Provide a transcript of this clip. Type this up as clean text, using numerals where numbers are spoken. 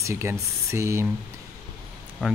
You can see on.